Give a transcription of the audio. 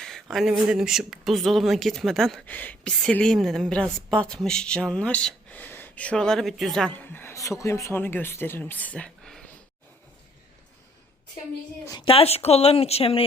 Annemin dedim şu buzdolabına gitmeden bir sileyim dedim. Biraz batmış canlar. Şuralara bir düzen sokayım, sonra gösteririm size. Gel şu kollarını iç Emre.